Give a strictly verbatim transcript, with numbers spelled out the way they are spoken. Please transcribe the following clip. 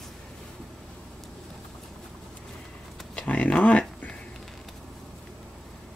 Tie a knot.